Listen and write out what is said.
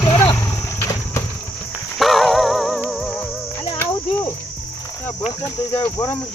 હેડો. અલે આવું થયું. બસ સ્ટેન્ડ થઈ જાય, ઉભો રહો.